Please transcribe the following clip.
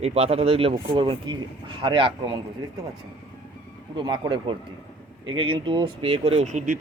এই পাতাটা দেখলে লক্ষ্য করবেন কি হারে আক্রমণ করছে, দেখতে পাচ্ছেন পুরো মাকড়ে ভর্তি। একে কিন্তু স্প্রে করে ওষুধ দিতে।